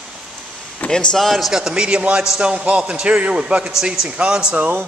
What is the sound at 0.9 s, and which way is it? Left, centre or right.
Speech, centre.